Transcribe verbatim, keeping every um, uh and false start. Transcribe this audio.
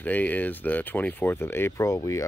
Today is the twenty-fourth of April. We